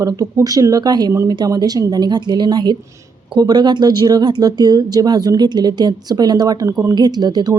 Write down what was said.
परंतु कूट शिल्लक आहे म्हणून मी त्यामध्ये शेंगदाणे घातलेले नाहीत. खोबरं घातलं, जिरं घातलं, ते जे भाजून घेतलेले त्याचं पहिल्यांदा वाटण करून घेतलं, ते थोडं.